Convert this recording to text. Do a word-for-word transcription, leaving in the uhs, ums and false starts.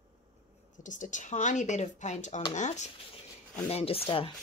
So just a tiny bit of paint on that, and then just a